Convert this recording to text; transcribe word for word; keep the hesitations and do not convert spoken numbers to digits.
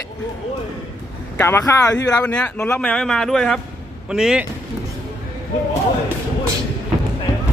กะมาฆ่าพี่วิรัตวันนี้นนท์รักแมวไม่มาด้วยครับ วันนี้